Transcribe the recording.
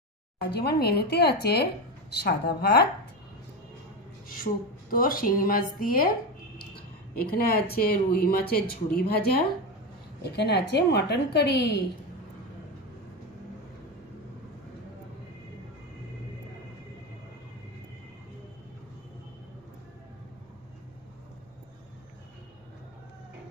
আজ আমার মেনুতে আছে সাদা ভাত, শুক্তো শিঙি মাছ দিয়ে, এখানে আছে রুই মাছের ঝুরি ভাজা, এখানে আছে মাটন কারি।